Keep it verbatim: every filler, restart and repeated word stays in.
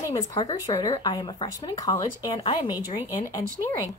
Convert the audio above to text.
My name is Parker Schroeder. I am a freshman in college and I am majoring in engineering.